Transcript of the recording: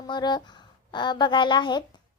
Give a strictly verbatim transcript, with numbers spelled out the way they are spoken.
समोर बघायला आहेत.